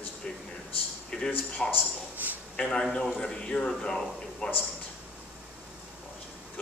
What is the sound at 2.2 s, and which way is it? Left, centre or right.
Speech, right.